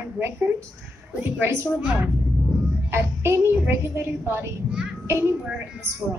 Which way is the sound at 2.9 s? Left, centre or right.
Right.